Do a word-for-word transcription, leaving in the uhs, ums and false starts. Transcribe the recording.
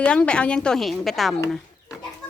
ลืองไปเอายังตัวแหงไปตำนะ